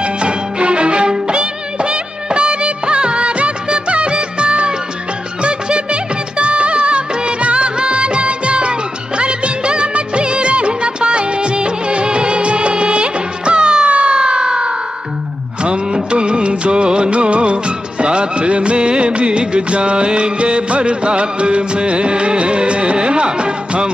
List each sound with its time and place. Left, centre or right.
0.0 s music: right
1.2 s music of bollywood: right
13.8 s siren: right
16.1 s music of bollywood: right